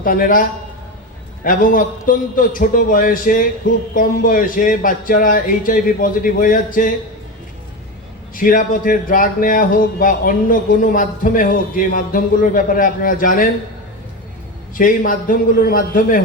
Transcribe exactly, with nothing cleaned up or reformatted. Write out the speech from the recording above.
সন্তানেরা এবং অত্যন্ত ছোট বয়সে, খুব কম বয়সে বাচ্চারা এইচআইভি পজিটিভ হয়ে যাচ্ছে। শিরাপথের ড্রাগ নেওয়া হোক বা অন্য কোনো মাধ্যমে হোক, যে মাধ্যমগুলোর ব্যাপারে আপনারা জানেন, সেই মাধ্যমগুলোর মাধ্যমে।